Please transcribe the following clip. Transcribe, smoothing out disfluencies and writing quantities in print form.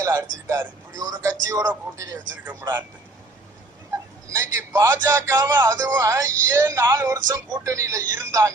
அடிச்சுக்கிட்டாரு, இப்படி ஒரு கட்சியோட கூட்டணி வச்சிருக்க முடியாது. இன்னைக்கு பாஜகவை அதுவும் ஏன் 4 வருஷம் கூட்டணியில இருந்தாங்க?